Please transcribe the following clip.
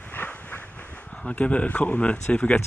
I'll give it a couple of minutes, see if it gets